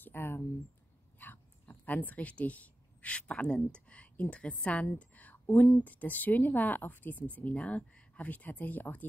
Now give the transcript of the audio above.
Ja, fand es richtig spannend, interessant. Und das Schöne war, auf diesem Seminar habe ich tatsächlich auch die